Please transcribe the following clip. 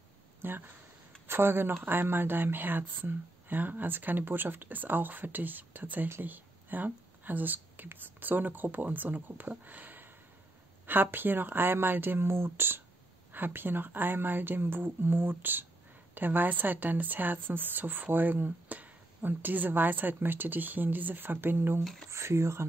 Ja, folge noch einmal deinem Herzen. Ja, also die Botschaft ist auch für dich tatsächlich. Ja, also es gibt so eine Gruppe und so eine Gruppe. Hab hier noch einmal den Mut, hab hier noch einmal den Mut, der Weisheit deines Herzens zu folgen. Und diese Weisheit möchte dich hier in diese Verbindung führen.